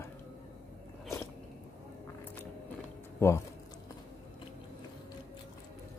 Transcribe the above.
Wow.